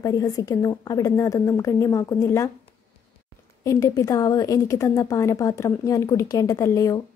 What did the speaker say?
പരിഹസിക്കുന്നു. അവിടുന്ന് അതൊന്നും ഗണ്യമാക്കുന്നില്ല. എന്റെ പിതാവ് എനിക്ക് തന്ന പാനപാത്രം ഞാൻ കുടിക്കേണ്ടതല്ലയോ?